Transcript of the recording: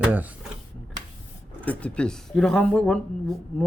Yes. 50 piece. You know how more one more.